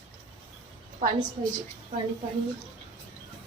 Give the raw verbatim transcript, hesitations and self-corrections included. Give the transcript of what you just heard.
पाणीच पाहिजे, पाणी पाणी.